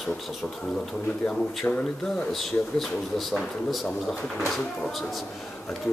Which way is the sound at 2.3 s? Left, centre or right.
Centre.